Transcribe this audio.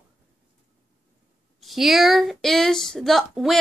Here is the